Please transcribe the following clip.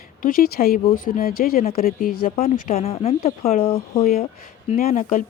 तुझी छाई बसून जे जन करीती जपानुष्ठान, अनंत फळ होय ज्ञान.